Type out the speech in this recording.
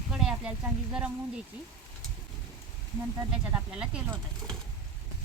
कढई आपल्याला चांगली गरम होऊन द्यायची, नंतर त्याच्यात आपल्याला तेल ओतायचं.